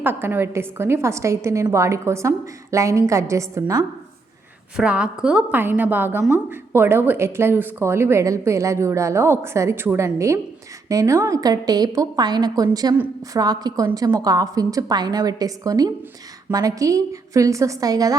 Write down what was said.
పక్కన పెట్టేసుకొని ఫస్ట్ అయితే నేను బాడీ కోసం లైనింగ్ కట్ చేస్తున్నా. ఫ్రాక్ పైన భాగము పొడవు ఎట్లా చూసుకోవాలి, వెడల్పు ఎలా చూడాలో ఒకసారి చూడండి. నేను ఇక్కడ టేపు పైన కొంచెం ఫ్రాక్కి కొంచెం ఒక హాఫ్ ఇంచ్ పైన పెట్టేసుకొని మనకి ఫ్రిల్స్ వస్తాయి కదా.